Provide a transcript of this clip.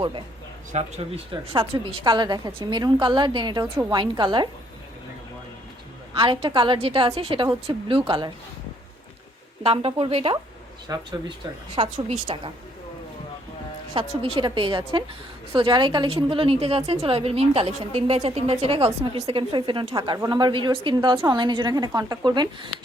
পড়বে? 720 টাকা। 720। কালার দেখাচ্ছি, মেরুন কালার, দেন এটা হচ্ছে ওয়াইন কালার, আর একটা কালার যেটা আছে সেটা হচ্ছে ব্লু কালার। দামটা পড়বে এটা 720 টাকা। 720 টাকা। 720 এটা পেয়ে যাচ্ছেন। সো যারা এই কালেকশনগুলো নিতে যাচ্ছেন, চলে আসবেন মিম collection, 3/4 3/4, Gausia market, second floor, ফেরন, ঢাকার। ফোন নাম্বার ভিডিওর স্ক্রিন দেওয়া আছে, অনলাইনের জন্য এখানে কন্ট্যাক্ট করবেন।